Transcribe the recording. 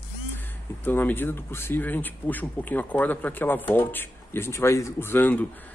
Então, na medida do possível, a gente puxa um pouquinho a corda para que ela volte. E a gente vai usando.